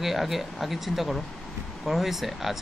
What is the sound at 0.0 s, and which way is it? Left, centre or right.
Speech, centre.